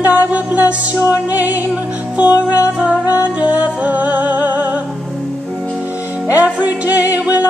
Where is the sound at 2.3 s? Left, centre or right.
Left.